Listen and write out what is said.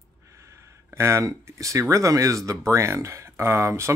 And you see, Rethm is the brand. Some